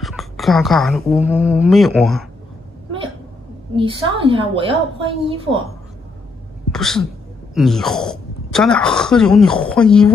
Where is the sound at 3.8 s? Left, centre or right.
Centre.